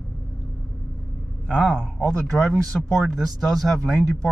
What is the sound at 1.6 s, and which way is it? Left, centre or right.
A man's voice, centre.